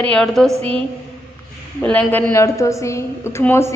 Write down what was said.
અડધો C, line કરીને અડધો સી, ઉથમો સી.